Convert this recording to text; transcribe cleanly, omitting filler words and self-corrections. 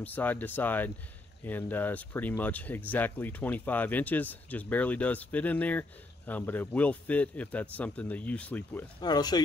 Side to side, and it's pretty much exactly 25 inches. Just barely does fit in there, but it will fit if that's something that you sleep with. All right, I'll show you.